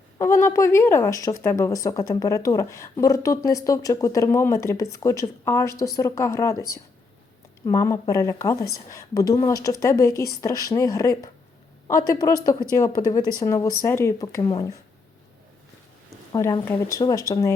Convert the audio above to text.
Вона повірила, що в тебе висока температура, бо ртутний стовпчик у термометрі підскочив аж до 40 градусів. Мама перелякалася, бо думала, що в тебе якийсь страшний грип. А ти просто хотіла подивитися нову серію покемонів. Олянка відчула, що в неї